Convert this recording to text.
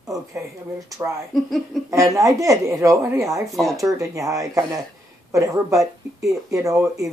Okay, I'm going to try. And I did, you know, and yeah, I faltered and yeah, I kind of whatever, but, you know,